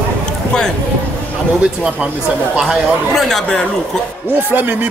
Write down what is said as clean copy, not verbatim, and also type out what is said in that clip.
Kɔɛ. Ana wobɛtumi apam me sɛ mekɔ ha yɛ ɔde. Buronya bɛɛlu kɔ. Wofrɛ me.